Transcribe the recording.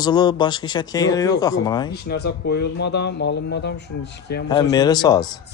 Yozilib boshqa ishlatgan yeri yo'q axir. Hech narsa qo'yilmadan, olinmadan shuni ishga ham. Hamma yeri soz.